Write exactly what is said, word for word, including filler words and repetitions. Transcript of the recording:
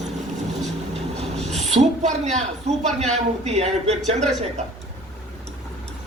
Super న్యాయ super న్యాయమూర్తి, ఆయన పేరు చంద్రశేఖర్.